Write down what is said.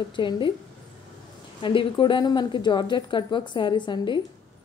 చేయండి. అండ్ ఇవి కూడాను మనకి georgette cut work saris అండి.